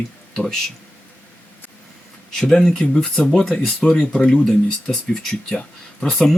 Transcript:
Тощо. Щоденники вбивця-бота – історії про людяність та співчуття, про